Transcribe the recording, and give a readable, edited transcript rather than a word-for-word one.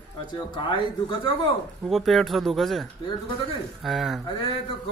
अच्छा, काई दुखत हो को? वो पेट सो दुखे छे। पेट दुखत है? हाँ। अरे तो।